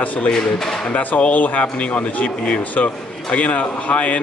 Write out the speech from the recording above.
Tessellated, and that's all happening on the GPU. So again, a high-end